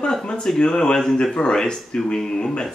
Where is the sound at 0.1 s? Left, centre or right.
Centre.